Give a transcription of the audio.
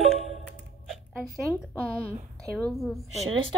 I think tables is like. Should I start?